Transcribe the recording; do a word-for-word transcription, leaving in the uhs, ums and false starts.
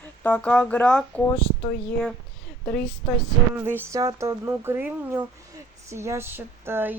Така гра коштує триста сімдесят одну гривню. Я считаю.